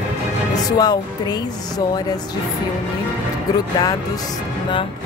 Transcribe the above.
Pessoal, 3 horas de filme grudados na